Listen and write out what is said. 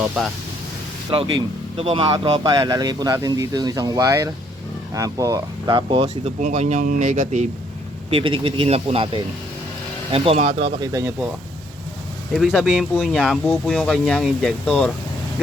Tropa. Throw game. Ito po mga katropa, yan, lalagay po natin dito yung isang wire. Ayan po. Tapos ito pong kanyang negative, pipitik-pitikin lang po natin. Ayan po mga tropa, kita nyo po. Ibig sabihin po niya, buo po yung kanyang injector.